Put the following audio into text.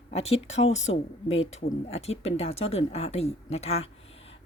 อาทิตย์เข้าสู่เมถุน อาทิตย์เป็นดาวเจ้าเรือนอารินะคะ